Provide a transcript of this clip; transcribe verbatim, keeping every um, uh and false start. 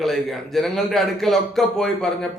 കളയുകയാണ്. ജനങ്ങളുടെ അടുക്കലൊക്കെ പോയി പറഞ്ഞപ്പോൾ.